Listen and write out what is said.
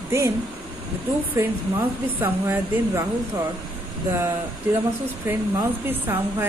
Then the two friends must be somewhere. Then Rahul thought the Tiramisu's friend must be somewhere.